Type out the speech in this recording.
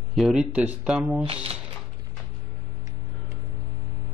Y ahorita estamos.